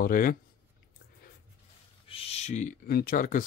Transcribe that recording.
Și încearcă.